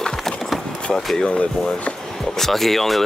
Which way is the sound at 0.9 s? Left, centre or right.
Centre.